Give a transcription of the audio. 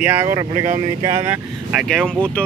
Santiago, República Dominicana. Aquí hay un busto.